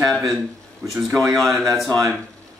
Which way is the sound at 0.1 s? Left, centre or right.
Centre.